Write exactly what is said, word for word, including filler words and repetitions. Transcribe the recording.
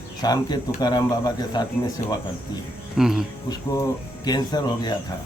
शाम के तुकाराम बाबा के साथ में सेवा करती है। हम्म। उसको कैंसर हो गया था।